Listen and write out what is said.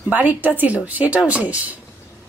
বাড়িরটা ছিল সেটাও শেষ।